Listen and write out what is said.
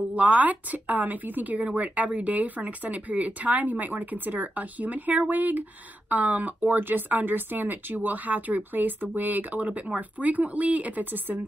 Lot. If you think you're going to wear it every day for an extended period of time, you might want to consider a human hair wig, or just understand that you will have to replace the wig a little bit more frequently if it's a